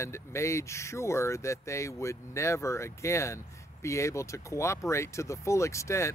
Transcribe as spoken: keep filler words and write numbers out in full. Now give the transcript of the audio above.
made sure that they would never again be able to cooperate to the full extent.